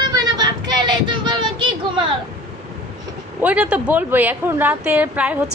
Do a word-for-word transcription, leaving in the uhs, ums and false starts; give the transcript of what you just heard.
না, ভাত খাইলে তুমি বলবা কি ঘুমাও। ওইটা তো বলবোই। এখন রাতের প্রায় হচ্ছে।